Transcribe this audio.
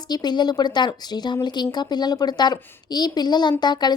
పిల్లలు పుడతారు, శ్రీరాములకి ఇంకా పిల్లలు పుడతారు. ఈ పిల్లలంతా కలిసి.